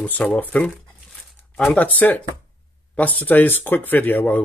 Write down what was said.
So often. And that's it. That's today's quick video.